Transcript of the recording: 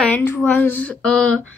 Friend who has a